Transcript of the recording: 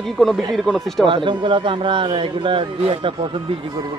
কি কোনো বিক্রির কোনো সিস্টেম আছে নাকি? পশমগুলো তো আমরা এগুলা দিয়ে একটা পশম বিক্রি করবো।